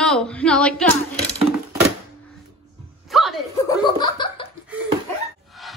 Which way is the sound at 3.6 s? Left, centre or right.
Centre.